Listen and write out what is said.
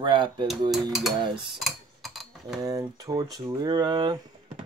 Rapidly, you guys. And Tortuera.